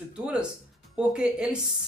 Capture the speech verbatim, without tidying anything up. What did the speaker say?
Escrituras, porque eles